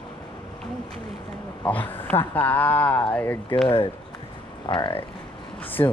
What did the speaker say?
Oh, you're good. All right. Soon.